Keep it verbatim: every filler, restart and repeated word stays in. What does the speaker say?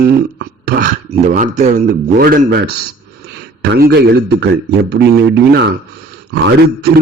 அப்பா, இந்த வார்த்தை வந்து கோல்டன் வேர்ட்ஸ், தங்க எழுத்துக்கள். எப்படின்னு கேட்டீங்கன்னா, அறுத்து.